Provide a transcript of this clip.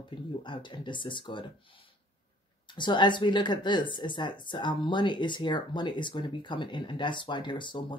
You out, and this is good. So as we look at this, is that money is here, money is going to be coming in, and that's why there's so much.